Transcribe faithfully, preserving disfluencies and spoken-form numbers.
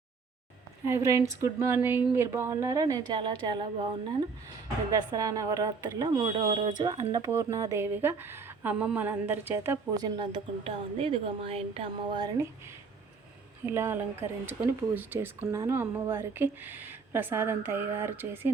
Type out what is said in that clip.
Hi friends, good morning. మీరు బాగున్నారా? నేను చాలా చాలా బాగున్నాను. దసరా నవరాత్రుల్లో మూడవ రోజు అన్నపూర్ణాదేవిగా అమ్మ మనందరి చేత పూజలు అందుకుంటా ఉంది. ఇదిగో మా ఇంటి అమ్మవారిని ఇలా అలంకరించుకొని పూజ చేసుకున్నాను. అమ్మవారికి ప్రసాదం తయారు చేసి.